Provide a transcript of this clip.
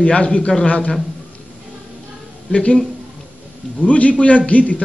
रियाज भी कर रहा था, लेकिन गुरुजी को यह गीत इतना।